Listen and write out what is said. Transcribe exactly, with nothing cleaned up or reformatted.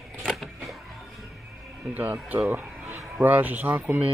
We got uh, Raj's Aquaman.